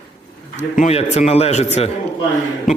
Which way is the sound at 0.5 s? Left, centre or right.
Left.